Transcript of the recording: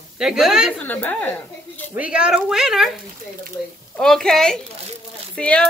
They're good? In the bag. We got a winner. Okay. Sierra.